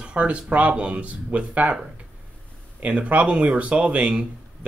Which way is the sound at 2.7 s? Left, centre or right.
Right.